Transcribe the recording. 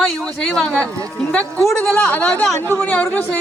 இவங்க செய்வாங்க. இந்த கூடுதலா, அதாவது அன்புமணி அவர்களும்.